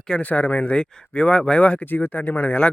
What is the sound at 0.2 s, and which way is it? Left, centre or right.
Speech, left.